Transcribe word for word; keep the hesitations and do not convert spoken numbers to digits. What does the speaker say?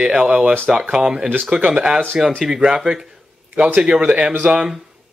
L L S dot com, and just click on the As Seen on T V graphic. That'll take you over to Amazon.